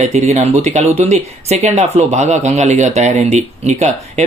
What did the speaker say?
తిరిగిన అనుభూతి కలుగుతుంది. సెకండ్ హాఫ్ లో బాగా కంగాలిగా తయారైంది. ఇక.